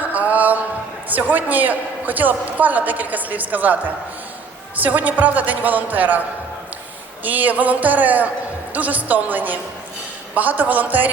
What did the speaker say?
Сьогодні хотіла б буквально декілька слів сказати. Сьогодні, правда, день волонтера. І волонтери дуже стомлені. Багато волонтерів.